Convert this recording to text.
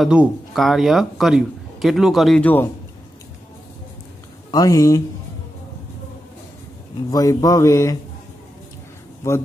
વધુ કાર્ય કર્યું. કેટલું કર્યું? જુઓ, અહીં વૈભવે.